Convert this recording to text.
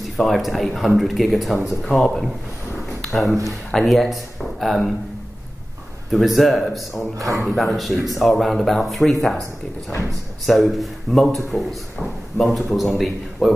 5 to 800 gigatonnes of carbon, and yet the reserves on company balance sheets are around about 3,000 gigatonnes. So multiples on the oil.